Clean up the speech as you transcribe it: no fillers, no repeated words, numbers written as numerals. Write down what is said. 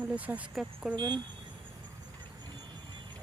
হলে সাবস্ক্রাইব করবেন।